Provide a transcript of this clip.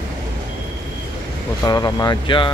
Hotel Remaja.